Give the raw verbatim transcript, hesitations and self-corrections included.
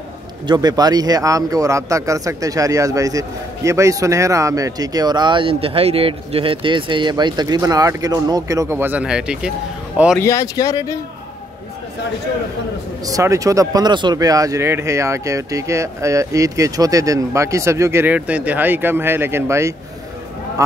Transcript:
जो व्यापारी है आम के, वो राब्ता कर सकते हैं शाहरियाज़ भाई से। ये भाई सुनहरा आम है, ठीक है, और आज इंतहाई रेट जो है तेज़ है। ये भाई तकरीबन आठ किलो नौ किलो का वज़न है, ठीक है। और ये आज क्या रेट है? साढ़े चौदह पंद्रह सौ रुपये आज रेट है यहाँ के, ठीक है, ईद के चौथे दिन। बाकी सब्जियों के रेट तो इंतहाई कम है, लेकिन भाई।